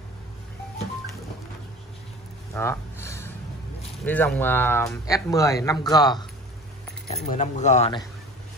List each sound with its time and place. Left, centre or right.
2.5 s a sound: centre
4.0 s speech: centre
7.2 s speech: centre